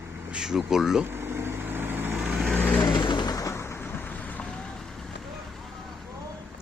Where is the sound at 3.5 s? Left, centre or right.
Left.